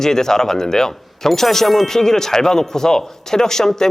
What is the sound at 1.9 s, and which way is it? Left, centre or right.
Speech, centre.